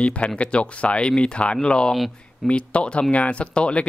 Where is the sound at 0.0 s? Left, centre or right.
Left.